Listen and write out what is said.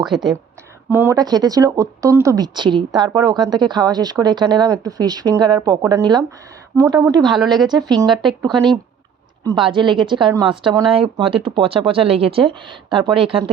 খেতে। মোমোটা খেতে ছিল অত্যন্ত বিচ্ছিরি। তারপরে ওখান থেকে খাওয়া শেষ করে এখানে এলাম, একটু ফিশ ফিঙ্গার আর পকোড়া নিলাম। মোটামুটি ভালো লেগেছে। ফিঙ্গারটা একটুখানি বাজে লেগেছে, কারণ মাছটা মনে হয় হয়তো একটু পচা পচা লেগেছে। তারপরে এখান থেকে।